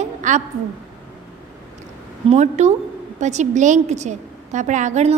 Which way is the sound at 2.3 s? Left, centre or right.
Right.